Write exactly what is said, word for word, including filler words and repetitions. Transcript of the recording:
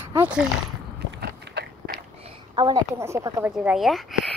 Okey. Awak nak tengok saya pakai baju raya.